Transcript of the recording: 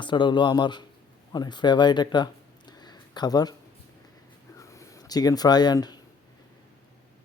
নাস্তাটা হলো আমার অনেক ফেভারিট একটা খাবার, chicken fry and.